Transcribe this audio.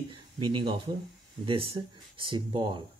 Meaning of this symbol.